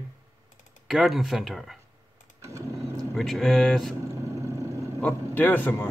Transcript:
garden center, which is up there somewhere.